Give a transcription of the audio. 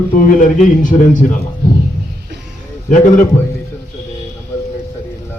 Two ವೀಲರ್ಗೆ insurance ಇರಲ್ಲ. ಯಾಕಂದ್ರೆ violations ಇದೆ, ನಂಬರ್ ಪ್ಲೇಟ್ ಸರಿ ಇಲ್ಲ.